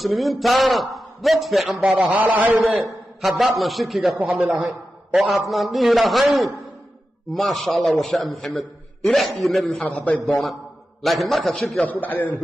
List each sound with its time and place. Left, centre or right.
0.0 s a man's voice: centre
1.8 s a man's voice: centre
3.2 s a man's voice: centre
4.5 s a man's voice: centre
5.1 s a man's voice: centre
9.8 s a man's voice: centre
11.0 s a man's voice: centre
11.8 s a man's voice: left